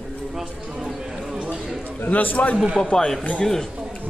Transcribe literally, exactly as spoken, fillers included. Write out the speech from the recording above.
На свадьбу папайи, прикинешь?